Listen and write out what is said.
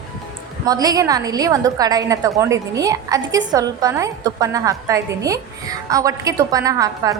ಮೊದಲಿಗೆ ನಾನಿಲ್ಲಿ ಒಂದು ಕಡಾಯಿನ ತೊಗೊಂಡಿದ್ದೀನಿ. ಅದಕ್ಕೆ ಸ್ವಲ್ಪನೇ ತುಪ್ಪನ ಹಾಕ್ತಾಯಿದ್ದೀನಿ. ಒಟ್ಟಿಗೆ ತುಪ್ಪನ ಹಾಕಬಾರ್ದು.